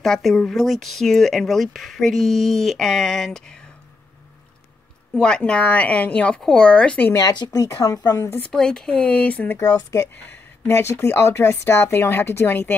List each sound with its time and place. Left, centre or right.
0.0 s speech: centre
5.1 s a woman's voice: centre
7.3 s speech: left
7.6 s speech: left
8.5 s a woman's voice: centre
9.5 s speech: left